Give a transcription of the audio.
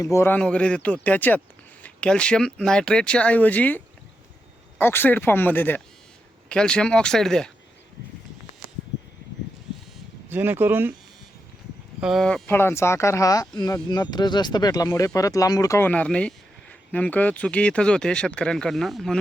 Boron वगैरे देतो, त्याच्यात कॅल्शियम नायट्रेटच्या ऐवजी ऑक्साईड फॉर्ममध्ये द्या, कॅल्शियम ऑक्साईड द्या, जेणेकरून फळांचा आकार हा नत्र जास्त भेटल्यामुळे परत लांबुडका होणार नाही. नेमकं चुकी इथंच होते शेतकऱ्यांकडनं, म्हणून.